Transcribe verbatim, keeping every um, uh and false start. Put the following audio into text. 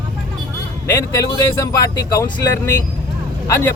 నేను తెలుగుదేశం పార్టీ కౌన్సిలర్ని అని.